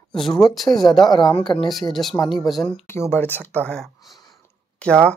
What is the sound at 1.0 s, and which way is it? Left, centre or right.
Speech, left.